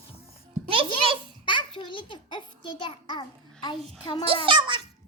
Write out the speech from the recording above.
Neyse ben söyledim öfkede al. Ay tamam. İnşallah.